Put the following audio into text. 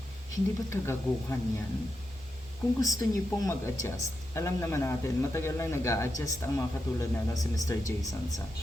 Hindi ba't kagaguhan yan? Kung gusto niyo pong mag-adjust, alam naman natin, matagal lang nag-a-adjust ang mga katulad na si Mr. Jason Sa.